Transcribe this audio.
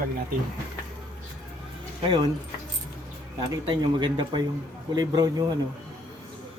Natin. Ngayon, nakita nyo maganda pa yung kulay brown yung ano.